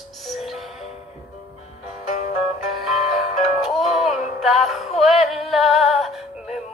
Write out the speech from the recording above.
Seré un tajo en la memoria.